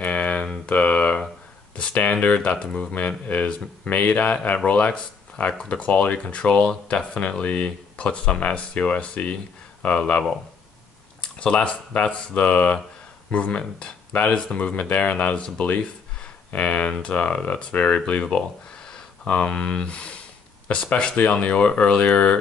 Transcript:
And the standard that the movement is made at Rolex, at the quality control, definitely puts them at COSC level. So that's the movement. That is the movement there, and that is the belief, and that's very believable. Especially on the earlier